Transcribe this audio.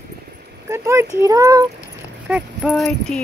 Good boy, Tito. Good boy, Tito.